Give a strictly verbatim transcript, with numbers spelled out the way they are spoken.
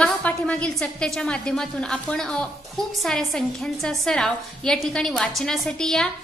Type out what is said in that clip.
पहा, पाठीमागील चकत्याच्या माध्यमातून आपण खूप साऱ्या संख्यांचा सराव या ठिकाणी वाचनासाठी या.